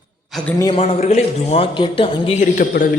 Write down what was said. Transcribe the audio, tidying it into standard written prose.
கண்ணியமானவர்களே, துஆ கேட்டு அங்கீகரிக்கப்படவில்லை.